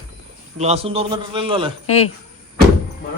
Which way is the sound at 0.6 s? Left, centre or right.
Centre.